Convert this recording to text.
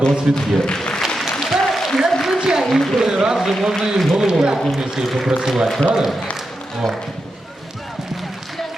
Досвід є. Тепер надзвичайний Другий раз вже можна і з головою комісії попрацювати, правда? О.